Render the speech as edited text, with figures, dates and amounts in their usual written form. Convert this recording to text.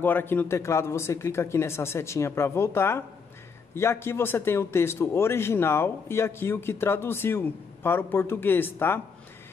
Agora aqui no teclado você clica aqui nessa setinha para voltar. E aqui você tem o texto original e aqui o que traduziu para o português, tá?